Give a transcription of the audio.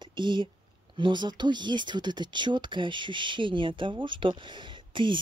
Но зато есть вот это четкое ощущение того, что ты